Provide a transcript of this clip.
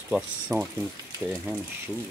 Situação aqui no terreno, chuva.